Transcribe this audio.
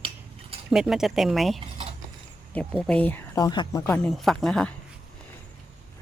เม็ดมันจะเต็มไหม เดี๋ยวปูไปลองหักมาก่อนหนึ่งฝักนะคะ